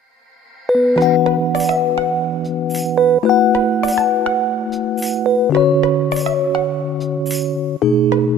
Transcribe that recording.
(no speech)